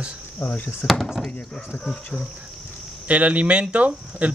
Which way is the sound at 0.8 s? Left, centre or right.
Centre.